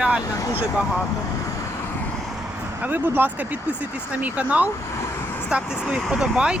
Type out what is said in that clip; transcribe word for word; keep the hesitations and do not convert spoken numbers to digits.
Реально дуже багато. А ви, будь ласка, підписуйтесь на мій канал, ставте свої вподобайки.